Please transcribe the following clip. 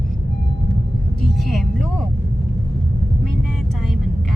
กี่เข็มลูก ไม่แน่ใจเหมือนกัน